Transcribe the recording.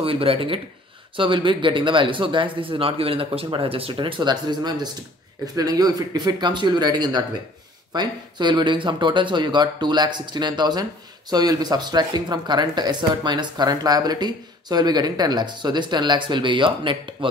We'll be writing it. So we'll be getting the value. So guys, this is not given in the question, but I just written it. So that's the reason why I'm just explaining you. If it comes, you'll be writing in that way. Fine. So you'll be doing some total. So you got 2,69,000. So you'll be subtracting from current asset minus current liability. So you'll be getting 10 lakhs. So this 10 lakhs will be your net working.